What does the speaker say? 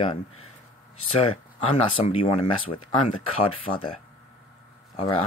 Gun. Sir, I'm not somebody you want to mess with. I'm the Codfather. Alright,